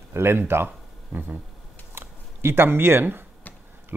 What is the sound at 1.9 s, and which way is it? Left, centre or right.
Speech, right.